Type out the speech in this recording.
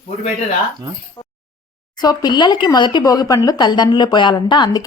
So పిల్లలకి మొదటి భోగి పండ్లు తల్లిదండ్రులే పోయాలంట. అందుకే.